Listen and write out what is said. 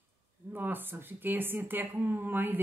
Nossa, fiquei assim até com uma inveja.